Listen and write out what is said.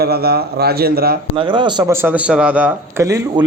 ರಾಜೇಂದ್ರ, ನಗರಸಭಾ ಸದಸ್ಯರಾದ ಖಲೀಲ್.